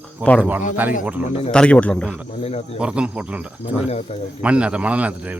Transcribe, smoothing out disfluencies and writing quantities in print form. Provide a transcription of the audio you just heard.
പാടുണ്ട്. തലയ്ക്ക് പൊട്ടലുണ്ട്. തലയ്ക്ക് പൊട്ടലുണ്ട്. പുറത്തും പൊട്ടലുണ്ട്. മണ്ണിനകത്ത് മണലിനകത്ത്.